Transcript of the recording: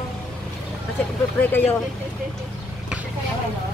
Kasi pag-pray kayo.